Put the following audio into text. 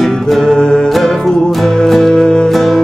Δέχουνε.